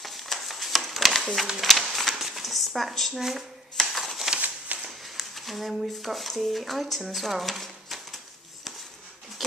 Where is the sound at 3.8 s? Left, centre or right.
Centre.